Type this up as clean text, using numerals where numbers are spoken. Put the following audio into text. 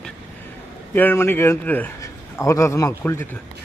7 மணிக்கு எழுந்துட்டு அவசர அவசரமாக குளிச்சுட்டு.